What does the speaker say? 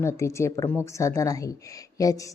उन्नतीचे प्रमुख साधन आहे. याची.